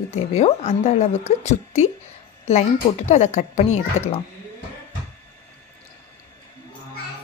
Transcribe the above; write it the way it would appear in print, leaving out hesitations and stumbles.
தேவையோ அந்த அளவுக்கு சுற்றி லைன் போட்டுட்டு அதை கட் பண்ணி எடுத்துக்கலாம்.